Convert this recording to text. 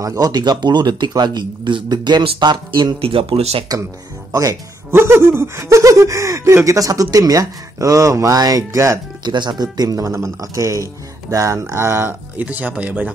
Lagi. Oh, 30 detik lagi. The game start in 30 second. Oke. Real, kita satu tim ya. Oh my god, kita satu tim, teman-teman. Oke. Dan itu siapa ya? Banyak.